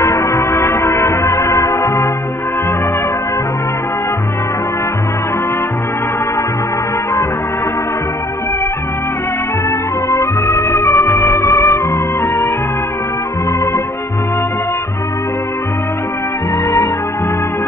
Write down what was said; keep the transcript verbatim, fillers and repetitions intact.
(no speech)